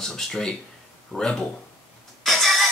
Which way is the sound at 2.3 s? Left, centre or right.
Centre.